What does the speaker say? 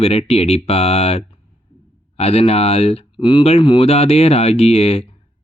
விரட்டியடிப்பார். அதனால் உங்கள் மூதாதையராகிய